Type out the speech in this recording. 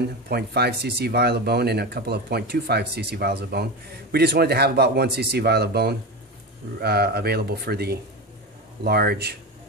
0.5 cc vial of bone and a couple of 0.25 cc vials of bone. We just wanted to have about 1 cc vial of bone available for the large